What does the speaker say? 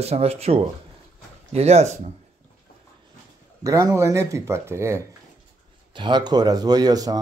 Sam vas čuo. Jel jasno? Granule ne pipate, e. Tako, razdvojio sam.